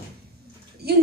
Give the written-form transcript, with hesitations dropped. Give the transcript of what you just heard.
Yun.